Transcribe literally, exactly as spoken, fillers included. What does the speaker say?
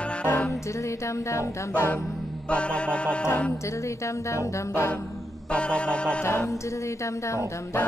Dum diddly dum dum dum dum. Dum diddly dum dum dum dum. Dum diddly dum dum dum dum.